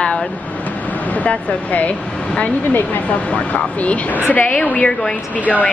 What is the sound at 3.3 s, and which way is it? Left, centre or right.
Speech, left.